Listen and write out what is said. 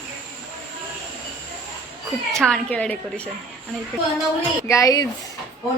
खूप छान केलं डेकोरेशन. आणि गाईज.